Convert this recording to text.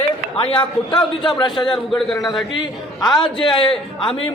आणि हा कोट्यावधीचा भ्रष्टाचार उघड करण्यासाठी आज जे आहे आम्ही.